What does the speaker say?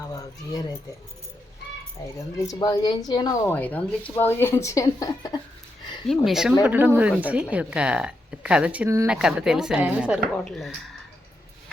బాబు జియర్ అయితే 500 ఇచ్చి బాగు చేయించాను, 500 ఇచ్చి బాగు చేయించాను. ఈ మిషన్ కుట్టడం గురించి ఒక కథ, చిన్న కథ తెలుసండి నాకు. సరిపోవట్లేదు.